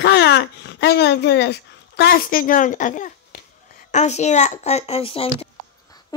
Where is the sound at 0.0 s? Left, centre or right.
Left.